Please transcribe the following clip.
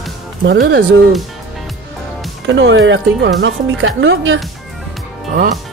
Mà rất là dừ. Cái nồi đặc tính của nó không bị cạn nước nhá. Đó.